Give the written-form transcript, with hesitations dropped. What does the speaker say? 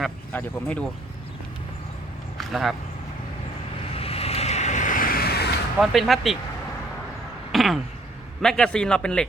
ครับเดี๋ยวผมให้ดู นะครับ พอเป็นพลาสติก แมกกาซีนเราเป็นเหล็ก